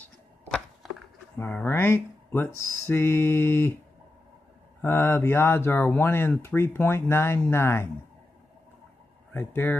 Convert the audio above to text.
All right, let's see. The odds are 1 in 3.99. Right there.